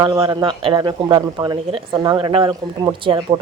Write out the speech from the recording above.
4 வாரம் தான் எல்லாருமே கும்பிட ஆரம்பிப்பாங்கன்னு நினைக்கிறேன். ஸோ நாங்கள் ரெண்டாவது வாரம் கும்பிட்டு முடிச்சு இலை போட்டு.